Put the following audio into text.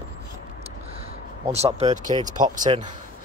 Once that bird cage pops in,